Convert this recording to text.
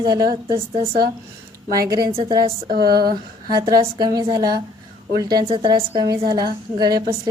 झालं तसं तसं मायग्रेनचा त्रास हा त्रास कमी झाला, उलट्यांचा त्रास कमी झाला, गळे.